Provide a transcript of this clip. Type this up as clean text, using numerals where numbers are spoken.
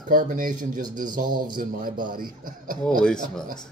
Carbonation just dissolves in my body. Holy smokes.